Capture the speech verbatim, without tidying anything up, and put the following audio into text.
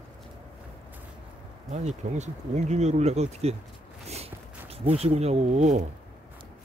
아니, 경수 공주묘를 내가 어떻게 두 번씩 오냐고.